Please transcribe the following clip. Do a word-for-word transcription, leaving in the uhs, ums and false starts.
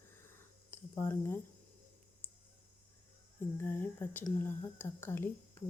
பாருங்கள், வெங்காயம், பச்சை மிளகாய், தக்காளி, பூ.